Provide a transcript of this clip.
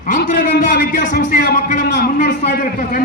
ಅಂತರಗಂಗಾ ವಿದ್ಯಾಸಂಸ್ಥೆಯ ಮಕ್ಕಳನ್ನ ಮುನ್ನಡೆಸ್ತಾ ಇದ್ದಾರೆ.